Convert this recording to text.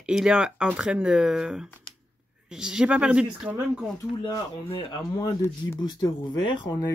Et il est en train de... J'ai pas perdu. Quand même qu'en tout, là, on est à moins de 10 boosters ouverts. On a